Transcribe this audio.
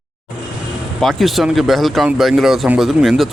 பாகிஸ்தானுக்கு பெஹல்காம் பயங்கரவாத சம்பவத்துக்கும் எந்த